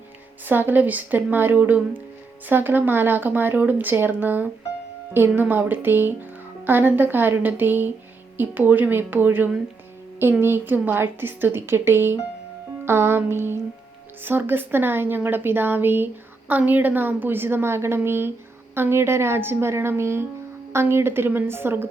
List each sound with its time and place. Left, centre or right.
0.4 s a woman's voice: right